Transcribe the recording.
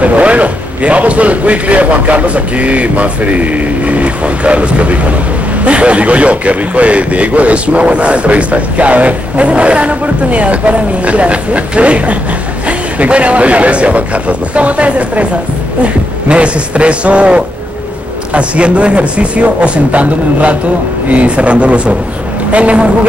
Bueno, vamos con el quickly de Juan Carlos aquí, Mafer y Juan Carlos, qué rico, ¿no? Bueno, digo yo, qué rico, Diego, es una buena entrevista. A ver. Es una gran oportunidad para mí, gracias. Bueno, Juan Carlos, Juan Carlos, ¿no? ¿Cómo te desestresas? Me desestreso haciendo ejercicio o sentándome un rato y cerrando los ojos. El mejor juguete.